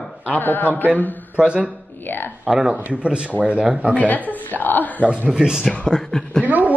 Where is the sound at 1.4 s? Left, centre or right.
Right.